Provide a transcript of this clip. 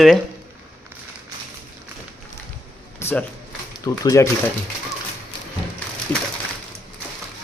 चल, तू तुझ्या ठिकाणी.